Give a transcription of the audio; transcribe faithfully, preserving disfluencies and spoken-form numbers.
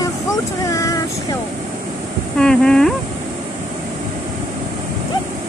Een grotere schelp. Mhm.